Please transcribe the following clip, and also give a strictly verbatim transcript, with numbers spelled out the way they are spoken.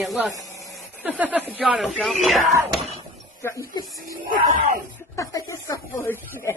Look. John, I'm jumping. You're so full of shit.